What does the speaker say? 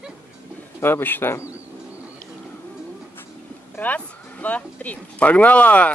Давай посчитаем. Раз, два, три. Погнала!